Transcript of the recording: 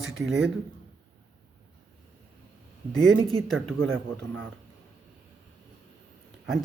లేదు, దేనికి తట్టుకోలేకపోతున్నారు.